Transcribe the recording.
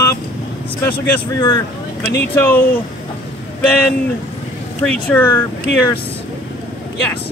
Special guest reviewer, Benito, Ben, Preacher, Pierce. Yes.